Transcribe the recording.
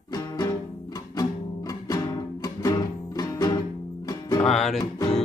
Riding through.